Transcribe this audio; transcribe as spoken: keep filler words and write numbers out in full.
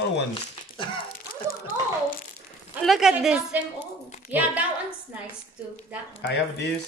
Ones. I don't know. I think I Look at this. Got them all. Yeah, that one's nice too. That one. I have this.